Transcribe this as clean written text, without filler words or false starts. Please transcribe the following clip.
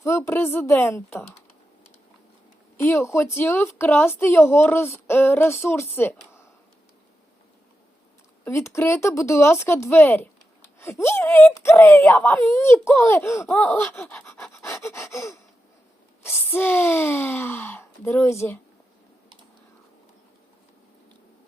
В президента. І хотіли вкрасти його ресурси. Відкрийте, будь ласка, двері. Ні, відкрию я вам ніколи. Все, друзі.